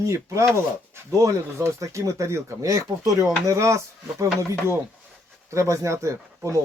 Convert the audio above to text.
Правила догляду за ось такими тарілками. Я їх повторював не раз, напевно, відео треба зняти по-новому.